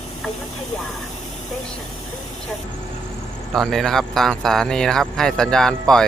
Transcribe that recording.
Ayutthaya Station. Please check. ตอนนี้นะครับทางสถานีนะครับให้สัญญาณปล่อย